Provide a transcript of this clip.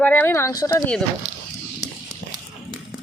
এবারে আমি মাংসটা দিয়ে দেবো।